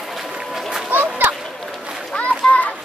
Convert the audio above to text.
おった。